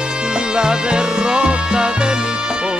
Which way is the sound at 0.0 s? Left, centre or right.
Right.